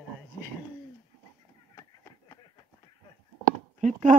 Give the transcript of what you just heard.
Fit kar.